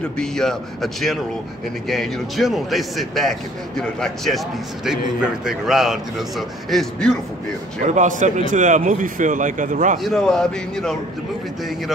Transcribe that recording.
To be a general in the game. You know, generals, they sit back and, you know, like chess pieces, they move everything around, you know, so it's beautiful being a general. What about stepping into the movie field like The Rock? You know, I mean, you know, the movie thing, you know,